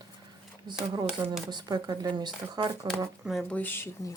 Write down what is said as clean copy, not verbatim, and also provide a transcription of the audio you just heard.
Загроза, небезпека для міста Харкова в найближчі дні.